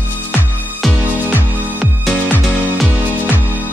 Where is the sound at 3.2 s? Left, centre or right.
Right.